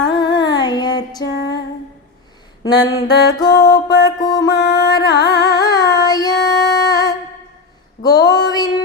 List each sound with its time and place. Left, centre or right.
0.0 s female singing: centre
1.2 s music: left
2.6 s music: centre
8.0 s female singing: centre